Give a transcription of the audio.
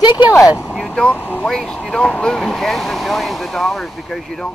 Ridiculous. You don't waste, you don't lose tens of millions of dollars because you don't.